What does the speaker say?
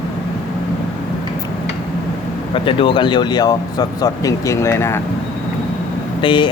ก็จะดูกันเรียวๆ สดๆ จริงๆ เลยนะฮะ ตี